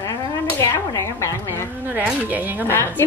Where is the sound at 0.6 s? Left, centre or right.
Left.